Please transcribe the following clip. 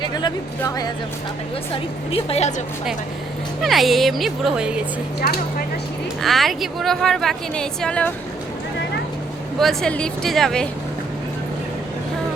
গেলে আমি বুড়া হয়ে যাবো তাড়াতাড়ি, ও সরি, বুড়ি হয়ে যাবো। হ্যাঁ। না, এমনি বুড়ো হয়ে গেছি। জানো কয়টা সিঁড়ি? আর কি বুড়ো হওয়ার বাকি নেই। চলো, বলছে লিফটে যাবে।